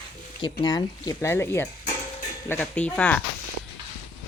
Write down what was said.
เก็บงาน เก็บรายละเอียด แล้วก็ตีฝ้า